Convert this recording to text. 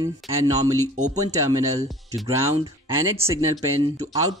and normally open terminal to ground and its signal pin to output.